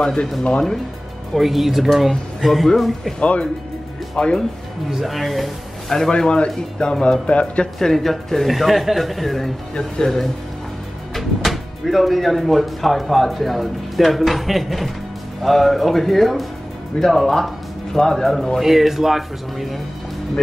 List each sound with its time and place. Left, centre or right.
0.0 s speech: left
1.3 s speech: centre
3.2 s speech: left
5.0 s speech: centre
6.1 s speech: left
7.2 s speech: left
7.8 s speech: centre
9.8 s speech: left
11.1 s speech: centre
18.6 s speech: centre